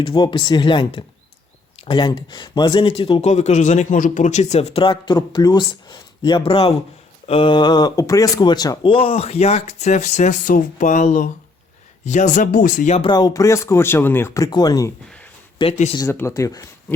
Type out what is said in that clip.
В описі, гляньте. Гляньте. Магазини ті толкові, кажу, за них можу поручитися в Трактор Плюс. Я брав оприскувача. Ох, як це все совпало. Я забувся, я брав оприскувача в них, прикольний. 5 тисяч заплатив.